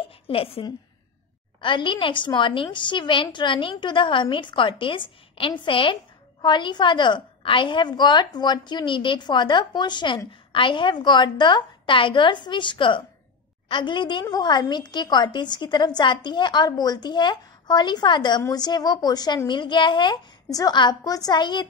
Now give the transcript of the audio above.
Lesson. Early next morning she went running to the hermit's cottage and said, "Holy Father, I have got what you needed for the potion. I have got the tiger's whisker." अगले दिन वो hermit के cottage की तरफ जाती है और बोलती है, हॉली फादर, मुझे वो पोशन मिल गया है जो आपको चाहिए।